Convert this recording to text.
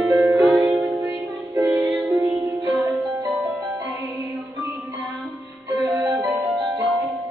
I would bring my family. Heart, don't fail me now. Courage, don't.